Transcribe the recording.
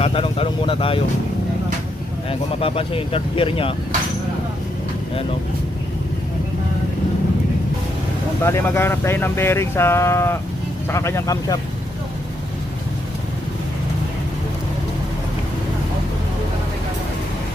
Tatanong-tanong muna tayo. Ayan, kung mapapansin yung third gear niya. Ayan o. Kung bali maghanap tayo ng bearing sa kanyang camshaft.